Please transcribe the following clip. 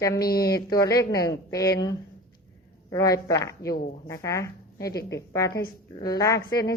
จะมีตัวเลขหนึ่งเป็น รอยประอยู่นะคะ ให้เด็กๆวาดให้ลากเส้นให้